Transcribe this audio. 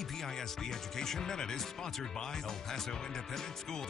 EPISD Education Minute is sponsored by El Paso Independent School.